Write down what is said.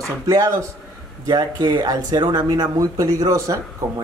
Empleados, ya que al ser una mina muy peligrosa, como